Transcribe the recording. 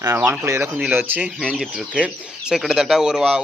வான்கோழி இலை குஞ்சுகளை வச்சு மேய்ஞ்சிட்ருக்கு. ஸோ கிட்டத்தட்ட ஒரு